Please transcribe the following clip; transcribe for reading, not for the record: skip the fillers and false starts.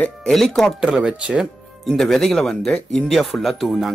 ஹெலிகாப்டர்ல வச்சு இந்த விதைகளை வந்து இந்தியா ஃபுல்லா தூவுனாங்க.